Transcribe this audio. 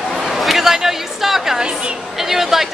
Because I know you stalk us and you would like to.